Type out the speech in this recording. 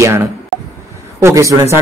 ആണ്. Okay students.